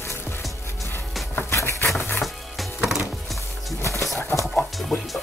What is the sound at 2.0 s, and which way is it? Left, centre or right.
Music, left.